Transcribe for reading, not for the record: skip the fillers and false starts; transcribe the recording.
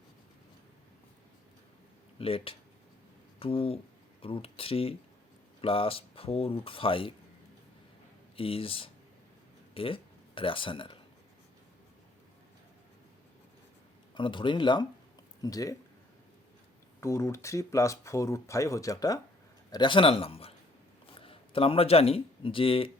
Let 2 root 3 plus 4 root 5 is a rational. আমরা ধরে নিলাম যে 2 root 3 plus 4 root 5 হচ্ছে একটা রেশনাল নাম্বার। তাহলে আমরা জানি যে